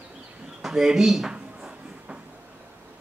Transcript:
Ready?